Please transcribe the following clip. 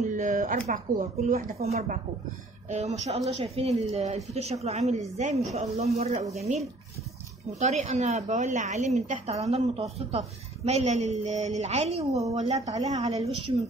أربع كور، كل واحدة فيهم أربع كور. وما شاء الله شايفين الفطير شكله عامل إزاي، ما شاء الله مورق وجميل وطري. أنا بولع عليه من تحت على نار متوسطه مايلة للعالي، وولعت عليها على الوش من.